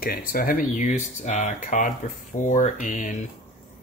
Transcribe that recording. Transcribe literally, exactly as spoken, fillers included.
Okay, so I haven't used uh, cod before in